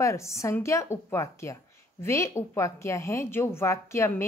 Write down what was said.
पर संज्ञा उपवाक्य वे उपवाक्य हैं जो वाक्य में।